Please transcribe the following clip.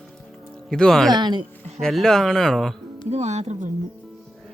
ഇതും ആണ്. ആണ്. എല്ലാം ആണാണോ? ഇത് മാത്രം പെണ്ണ്.